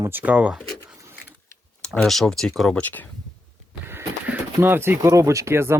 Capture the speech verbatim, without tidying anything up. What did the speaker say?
Цікаво, е, що в цій коробочці. Ну, а в цій коробочці я.